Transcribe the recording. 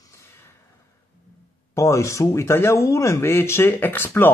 Poi su Italia 1 invece Explo.